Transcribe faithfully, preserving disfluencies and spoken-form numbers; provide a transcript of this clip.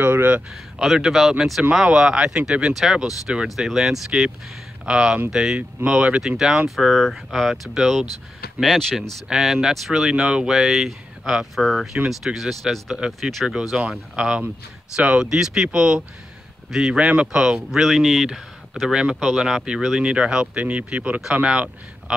Go to other developments in Mahwah, I think they've been terrible stewards. They landscape, um, they mow everything down for uh, to build mansions, and that's really no way uh, for humans to exist as the future goes on. Um, so these people, the Ramapough, really need, the Ramapough Lenape really need our help. They need people to come out.